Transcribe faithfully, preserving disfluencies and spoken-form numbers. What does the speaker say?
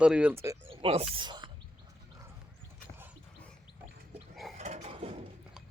তরি ফেলছে মাছ।